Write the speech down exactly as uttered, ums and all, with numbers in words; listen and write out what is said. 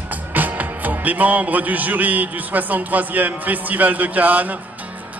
Les membres du jury du soixante-troisième Festival de Cannes.